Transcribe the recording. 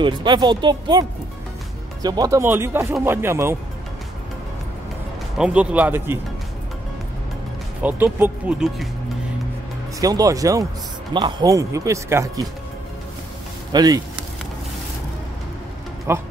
Mas faltou pouco. Se eu boto a mão ali, o cachorro morde minha mão. Vamos do outro lado aqui. Faltou pouco pro Duque. Esse aqui é um Dojão marrom. Eu com esse carro aqui. Olha aí. Ó.